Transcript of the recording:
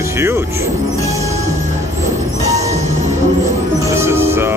It's huge. This is